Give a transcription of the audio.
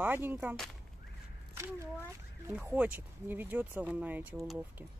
Ладненько. Не хочет, не ведется он на эти уловки.